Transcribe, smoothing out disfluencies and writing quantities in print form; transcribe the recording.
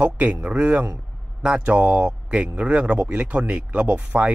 เขาเก่งเรื่องหน้าจอเก่งเรื่องระบบอิเล็กทรอนิกส์ระบบไฟ